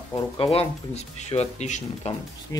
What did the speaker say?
По рукавам, в принципе, все отлично. Там снизу.